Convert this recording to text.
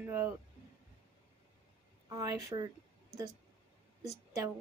Vote I for this devil.